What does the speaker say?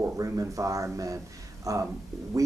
Courtroom environment. We